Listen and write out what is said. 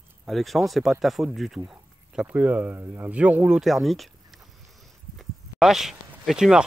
Alexandre, c'est pas de ta faute du tout. Tu as pris un vieux rouleau thermique. Et tu marches.